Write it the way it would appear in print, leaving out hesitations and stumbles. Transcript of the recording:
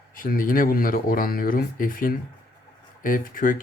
Şimdi yine bunları oranlıyorum. F'in f kök.